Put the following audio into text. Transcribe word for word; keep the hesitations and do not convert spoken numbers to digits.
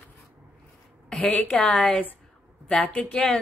Hey guys, back again.